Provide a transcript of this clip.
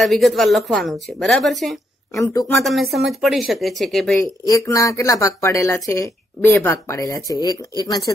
વિગતવાર લખવાનું છે, બરાબર છે? એમ ટૂંકમાં તમને સમજ પડી શકે છે કે ભાઈ, એકના કેટલા ભાગ પાડેલા છે? બે ભાગ પાડેલા છે. એકના છેદ.